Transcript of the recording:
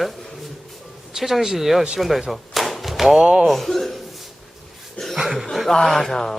최장신이에요, 시범단에서. 아, 자.